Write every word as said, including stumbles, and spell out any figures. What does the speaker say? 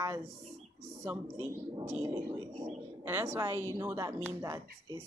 Has something dealing with. And that's why, you know that meme that is